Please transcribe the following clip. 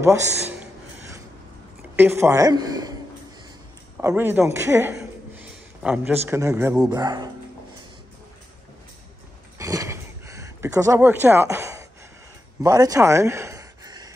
Bus. If I am, I really don't care. I'm just gonna grab Uber. Because I worked out by the time